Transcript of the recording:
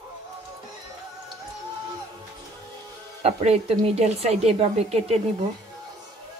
তারপরে এই তো মিডল সাইডে এভাবে কেটে নিব।